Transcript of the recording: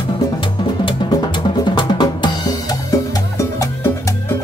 (no speech)